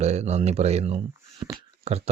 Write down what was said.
നന്ദി പറയുന്നു.